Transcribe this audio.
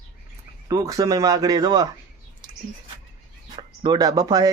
ટૂંક સમયમાં આગળ જવા ડોડા બફા.